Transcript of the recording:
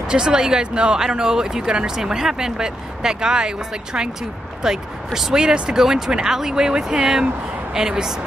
Just to let you guys know, I don't know if you could understand what happened, but that guy was trying to persuade us to go into an alleyway with him, and it was